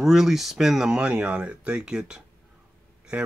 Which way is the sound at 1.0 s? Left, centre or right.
Centre.